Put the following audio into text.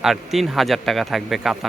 আর 3000 টাকা থাকবে কাতান।